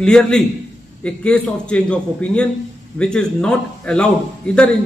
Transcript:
Clearly a case of change of opinion which is not allowed either in.